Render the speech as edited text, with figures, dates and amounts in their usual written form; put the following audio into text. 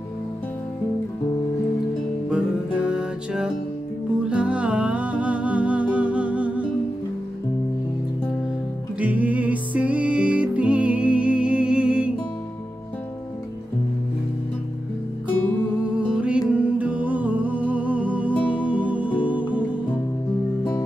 Mengajak pulang di sini. Ku rindu.